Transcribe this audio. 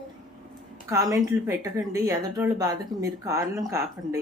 కామెంట్లు పెట్టకండి. ఎదటోళ్ళ బాధకు మీరు కారణం కాకండి.